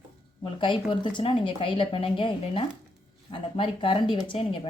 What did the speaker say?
உங்களுக்கு கை பொறுத்துச்சுன்னா நீங்கள் கையில் பிணைங்க, இல்லைன்னா அந்த மாதிரி கரண்டி வச்சே நீங்கள்.